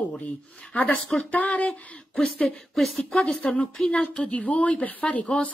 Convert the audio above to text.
Ad ascoltare questi qua che stanno più in alto di voi per fare cosa?